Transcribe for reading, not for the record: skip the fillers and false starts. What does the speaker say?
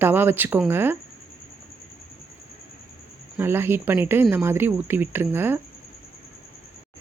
தவா வச்சுக்கோங்க. நல்லா ஹீட் பண்ணிவிட்டு இந்த மாதிரி ஊற்றி விட்டுருங்க.